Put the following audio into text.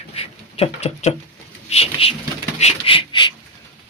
চ চ চ।